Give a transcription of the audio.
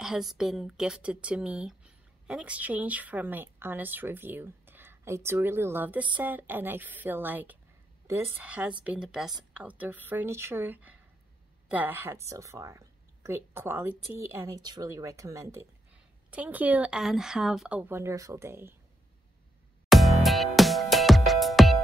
Has been gifted to me in exchange for my honest review. I do really love this set, and I feel like this has been the best outdoor furniture that I had so far. Great quality, and I truly recommend it. Thank you and have a wonderful day.